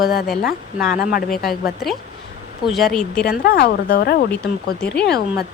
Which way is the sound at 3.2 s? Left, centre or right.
Left.